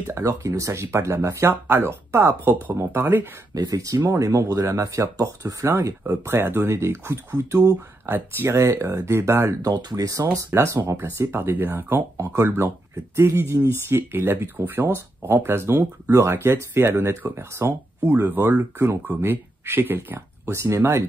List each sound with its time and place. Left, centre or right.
0.0 s speech: right
3.5 s speech: right
9.6 s speech: right